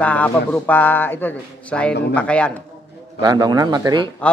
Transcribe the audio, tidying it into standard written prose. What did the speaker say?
Apa berupa itu selain pakaian? Bahan bangunan, materi?